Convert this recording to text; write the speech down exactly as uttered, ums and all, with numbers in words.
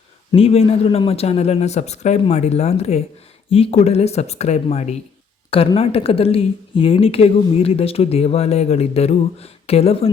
ನೀವೇನಾದರೂ ನಮ್ಮ ಚಾನಲನ್ನು ಸಬ್ಸ್ಕ್ರೈಬ್ ಮಾಡಿಲ್ಲ ಅಂದರೆ ಈ ಕೂಡಲೇ ಸಬ್ಸ್ಕ್ರೈಬ್ ಮಾಡಿ. ಕರ್ನಾಟಕದಲ್ಲಿ ಎಣಿಕೆಗೂ ಮೀರಿದಷ್ಟು ದೇವಾಲಯಗಳಿದ್ದರೂ ಕೆಲವೊಂದು.